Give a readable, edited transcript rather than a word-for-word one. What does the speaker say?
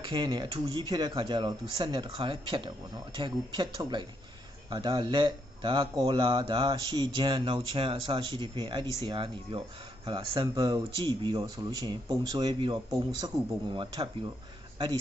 ခင်းနေအထူကြီးဖြစ်တဲ့ခါကျတော့သူစက်နဲ့တခါတည်းဖြတ်တယ်ပေါ့နော်အထက်ကိုဖြတ်ထုတ်လိုက်တယ်။အာဒါလက်ဒါကကော်လာဒါကရှေ့ခြမ်းနောက်ခြမ်းအစရှိသဖြင့်အဲ့ဒီဆရာကနေပြီးတော့ဟာလာ sample ကိုကြည့်ပြီးတော့ဆိုလို့ရှိရင်ပုံဆွဲပြီးတော့ပုံစက္ကူပုံပေါ်မှာထပ်ပြီးတော့အဲ့ဒီ